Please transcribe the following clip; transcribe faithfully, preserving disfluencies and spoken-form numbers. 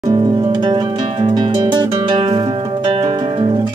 (no speech)